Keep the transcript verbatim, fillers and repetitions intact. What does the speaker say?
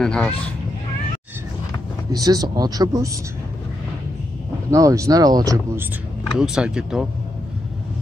And house. Is this Ultra Boost? No, it's not an Ultra Boost. It looks like it though.